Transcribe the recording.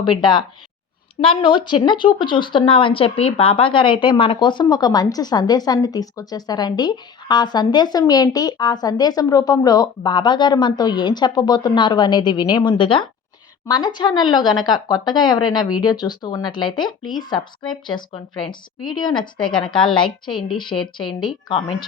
బిడ్డ, నన్ను చిన్న చూపు చూస్తున్నావని చెప్పి బాబాగారు అయితే మన కోసం ఒక మంచి సందేశాన్ని తీసుకొచ్చేసారండి. ఆ సందేశం ఏంటి, ఆ సందేశం రూపంలో బాబాగారు మనతో ఏం చెప్పబోతున్నారు అనేది వినే ముందుగా మన ఛానల్లో గనక కొత్తగా ఎవరైనా వీడియో చూస్తూ ఉన్నట్లయితే ప్లీజ్ సబ్స్క్రైబ్ చేసుకోండి ఫ్రెండ్స్. వీడియో నచ్చితే గనక లైక్ చేయండి, షేర్ చేయండి, కామెంట్.